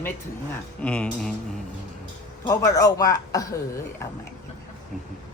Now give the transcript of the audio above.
ไม่ถึงอ่ะ อืมอืมอืมอืม พอมันออกมาเออเอาใหม่ อืม